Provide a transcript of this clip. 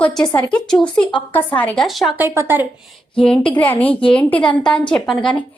వచ్చేసరికి చూసి ఒక్కసారిగా షాక్ అయిపోతారు. ఏంటి గ్రాని ఏంటిదంతా అని చెప్పాను కానీ.